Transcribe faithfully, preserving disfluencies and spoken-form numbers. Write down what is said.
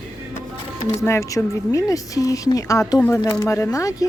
Не знаю, в чому відмінності їхні. А, томлене в маринаді.